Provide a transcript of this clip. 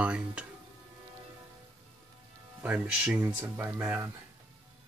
By machines and by man.